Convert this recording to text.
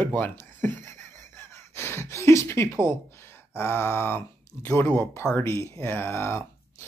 One. These people go to a party.